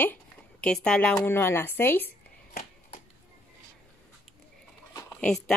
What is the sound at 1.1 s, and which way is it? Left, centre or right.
Speech, left.